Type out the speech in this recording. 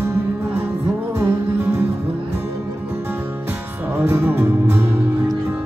My starting over.